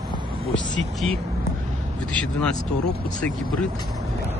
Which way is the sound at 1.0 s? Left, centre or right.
Right.